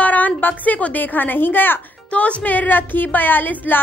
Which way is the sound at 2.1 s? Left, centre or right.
Left.